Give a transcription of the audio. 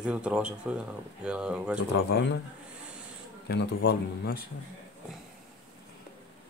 Το τραβάς αυτό για να βγάζεις. Το τραβάμε για να το βάλουμε μέσα.